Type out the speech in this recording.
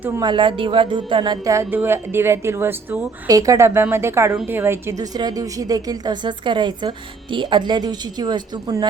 तुम्हाला दिवा धुताना त्या दिव्यातील वस्तू एका डब्यामध्ये काढून ठेवायची. दुसऱ्या दिवशी देखील तसंच करायचं. ती आदल्या दिवशीची वस्तू पुन्हा.